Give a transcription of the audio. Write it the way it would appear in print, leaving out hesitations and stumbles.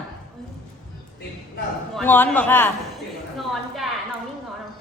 งอนบอกค่ะ งอนจ้ะน้องมิ่งงอนน้อง